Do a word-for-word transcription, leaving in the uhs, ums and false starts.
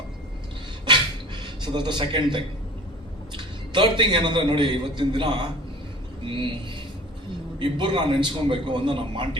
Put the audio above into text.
So that's the second thing. Third thing ಏನಂದ್ರೆ, ನೋಡಿ, ಇವತ್ತಿನ ದಿನ ಮ್, ಇಬ್ಬರು ನಾನು ನೆನ್ಸ್ಕೊಬೇಕು. ಒಂದು ನಮ್ಮ ಆಂಟಿ.